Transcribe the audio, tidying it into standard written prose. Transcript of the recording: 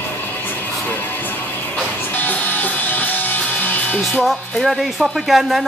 You swap. Are you ready? Swap again then.